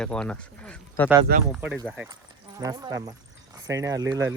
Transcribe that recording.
શેકવાના છે. તો તાર જામું પડી જાય નાસ્તામાં. સણ્યા લીલા.